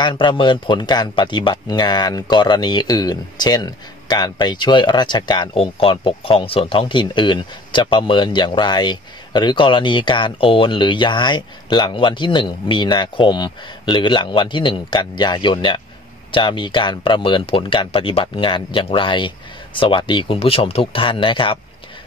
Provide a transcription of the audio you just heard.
การประเมินผลการปฏิบัติงานกรณีอื่น เช่น การไปช่วยราชการองค์กรปกครองส่วนท้องถิ่นอื่น จะประเมินอย่างไร หรือกรณีการโอนหรือย้ายหลังวันที่ 1 มีนาคม หรือหลังวันที่ 1 กันยายนเนี่ย จะมีการประเมินผลการปฏิบัติงานอย่างไร สวัสดีคุณผู้ชมทุกท่านนะครับ